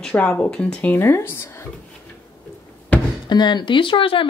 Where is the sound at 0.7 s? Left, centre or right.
Left.